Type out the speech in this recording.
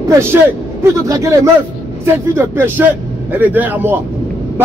Péché, plus de draguer les meufs. Cette vie de péché, elle est derrière moi.